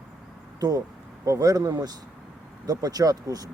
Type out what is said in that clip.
То повернемось до початку.